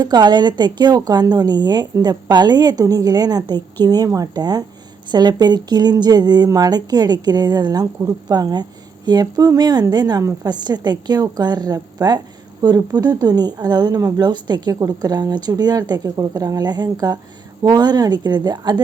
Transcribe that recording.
காலையில் தைக்க உட்காந்தோடனேயே இந்த பழைய துணிகளை நான் தைக்கவே மாட்டேன். சில பேர் கிழிஞ்சது, மடக்கி அடிக்கிறது அதெல்லாம் கொடுப்பாங்க. எப்பவுமே வந்து நம்ம ஃபஸ்ட்டு தைக்க உட்கார்றப்ப ஒரு புது துணி, அதாவது நம்ம ப்ளவுஸ் தைக்க கொடுக்குறாங்க, சுடிதார் தைக்க கொடுக்குறாங்க, லெஹெங்கா ஓரம் அடிக்கிறது, அதை.